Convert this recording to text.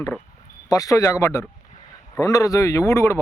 First రోజు ఎగబడ్డారు, రెండో రోజు ఎవడు కూడా.